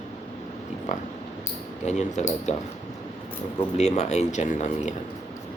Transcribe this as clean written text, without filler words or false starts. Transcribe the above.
Diba? Ganyan talaga. Ang problema ay dyan lang yan.